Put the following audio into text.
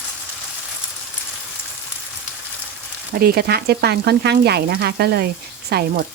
พอดีกระทะเจ๊ปานค่อนข้างใหญ่นะคะ ก็เลยใส่หมด